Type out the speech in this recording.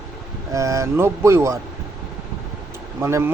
90 watt, মানে।